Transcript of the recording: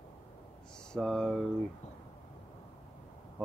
So